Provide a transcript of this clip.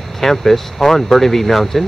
Campus on Burnaby Mountain.